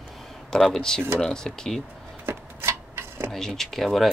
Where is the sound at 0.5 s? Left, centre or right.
Centre.